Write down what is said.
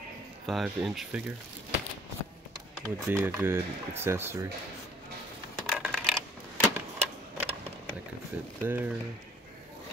5-inch figure would be a good accessory. That could fit there.